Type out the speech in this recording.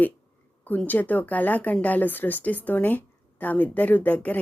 కుంచెతో కళాఖండాలు సృష్టిస్తూనే తామిద్దరూ దగ్గర.